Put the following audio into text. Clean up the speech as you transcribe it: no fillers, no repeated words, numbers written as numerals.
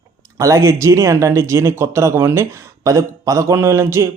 అలాగే జీనీ అంటండి, జీనీ కొత్త రకం అండి. 11,000 నుంచి.